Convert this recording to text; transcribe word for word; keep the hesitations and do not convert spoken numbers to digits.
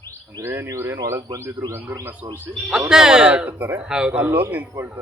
ಅಂದ್ರೆ ನೀವ್ರೇನ್ ಒಳಗ್ ಬಂದಿದ್ರು ಗಂಗರ್ನ ಸೋಲ್ಸಿ ಮತ್ತೆ ಅವ್ರ್ನ ಹೊರ ಹಾಕ್ತಾರೆ, ಹೌದು. ಅಲ್ಲೋಗಿ ನಿಂತ್ಕೊಳ್ತಾರೆ.